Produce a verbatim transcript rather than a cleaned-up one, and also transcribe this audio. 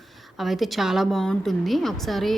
అవైతే చాలా బాగుంటుంది. ఒకసారి.